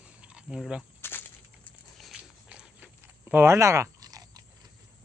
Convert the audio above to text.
इकडं. फवारला का?